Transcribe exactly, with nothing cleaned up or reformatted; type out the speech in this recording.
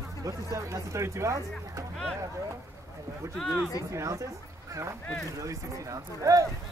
What's the seven? That's a thirty-two ounce? Yeah, bro. Which is really sixteen ounces? Huh? Which is really sixteen ounces?